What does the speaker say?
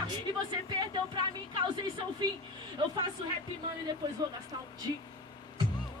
E você perdeu pra mim, causei seu fim. Eu faço rap, mano, e depois vou gastar um din.